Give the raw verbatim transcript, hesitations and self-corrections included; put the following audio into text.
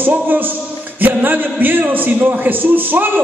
Ojos y a nadie vieron sino a Jesús solo.